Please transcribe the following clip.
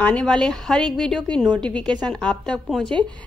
आने वाले हर एक वीडियो की नोटिफिकेशन आप तक पहुंचे।